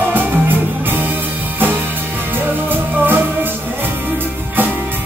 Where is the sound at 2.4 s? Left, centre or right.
Right.